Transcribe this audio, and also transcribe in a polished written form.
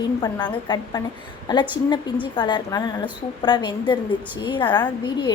Clean பண்ணாங்க. Cut பண்ணி நல்லா சின்ன பிஞ்சு காலாக இருக்கனால நல்லா சூப்பராக வெந்திருந்துச்சு. அதனால் வீடியோ.